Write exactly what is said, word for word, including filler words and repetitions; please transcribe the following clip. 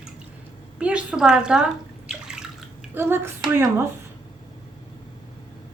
Bir su bardağı ılık suyumuz.